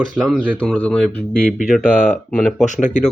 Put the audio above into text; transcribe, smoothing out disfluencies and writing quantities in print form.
করছিলাম যে তোমরা যেন এই ভিডিওটা মানে প্রশ্নটা কীরকম।